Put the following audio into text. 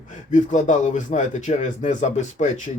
Відкладали, ви знаєте, через незабезпечення.